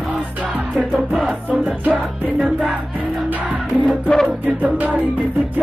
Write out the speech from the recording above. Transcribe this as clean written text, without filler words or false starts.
Get the bus on the truck in the back. Here you go, get the money, get the.